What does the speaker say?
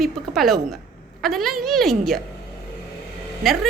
சேமிப்புக்கு பழவுங்க. அதெல்லாம் இல்லை இங்கே. நிறைய.